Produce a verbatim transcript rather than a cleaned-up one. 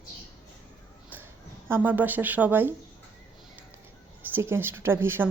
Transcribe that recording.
আমার বাসার সবাই চিকেন স্টুটা ভীষণ।